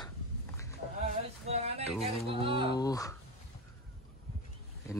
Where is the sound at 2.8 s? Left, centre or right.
Centre.